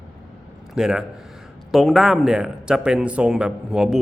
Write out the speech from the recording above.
เนี่ยนะ ตรงด้ามเนี่ยจะเป็นทรงแบบหัว